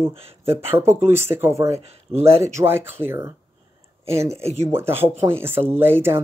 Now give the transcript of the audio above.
The purple glue stick over it, let it dry clear. And the whole point is to lay down.